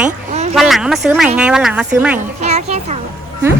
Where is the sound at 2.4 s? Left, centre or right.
Right.